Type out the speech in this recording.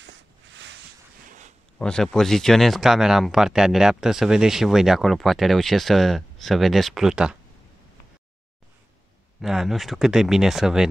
O să poziționez camera în partea dreaptă să vedeți și voi de acolo, poate reușesc să vedeți pluta. Da, nu știu cât de bine se vede.